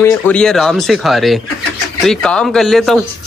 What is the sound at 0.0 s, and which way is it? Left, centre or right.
Speech, centre.